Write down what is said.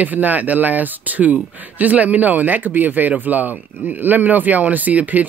If not, the last two. Just let me know, and that could be a Vayda vlog. Let me know if y'all want to see the picture.